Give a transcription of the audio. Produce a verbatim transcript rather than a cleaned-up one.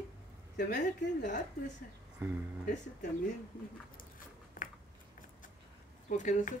Se me hace que es gato ese. Mm. Ese también. Porque nosotros.